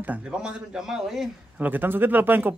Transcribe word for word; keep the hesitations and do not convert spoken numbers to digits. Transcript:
Le vamos a hacer un llamado ahí. A los que están suscritos lo pueden